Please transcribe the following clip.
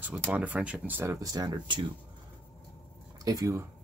with Bond of Friendship instead of the standard 2. If you